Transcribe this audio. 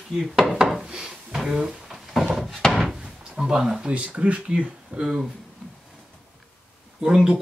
Банок, то есть крышки рундуков.